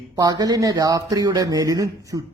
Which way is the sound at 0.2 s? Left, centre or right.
Right.